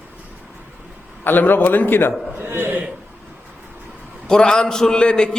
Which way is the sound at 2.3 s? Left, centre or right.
Right.